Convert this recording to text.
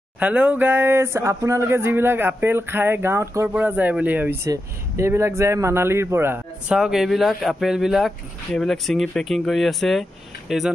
Hello' guys, আপোনালোকে যিবিলাক apple খায় গাঁৱত ক'ৰ পৰা যায় বুলি ভাবিছে? এইবিলাক যায় মানালীৰ পৰা। চাওক এইবিলাক আপেলবিলাক, এইবিলাক ছিঙি পেকিং কৰি আছে এইজন।